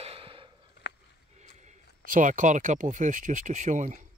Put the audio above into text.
So I caught a couple of fish just to show him.